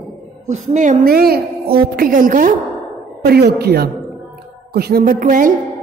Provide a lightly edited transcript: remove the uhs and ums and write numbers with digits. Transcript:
उसमें हमने ऑप्टिकल का प्रयोग किया। Question number 12।